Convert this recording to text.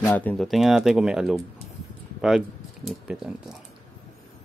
Natin to. Tingnan natin kung may alog. Pag higpitan to.